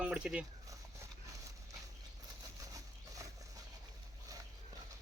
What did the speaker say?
ಮಡ್ಚಿದಿ.